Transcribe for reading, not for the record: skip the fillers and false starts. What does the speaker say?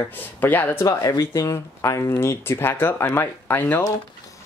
But yeah, that's about everything I need to pack up. I know.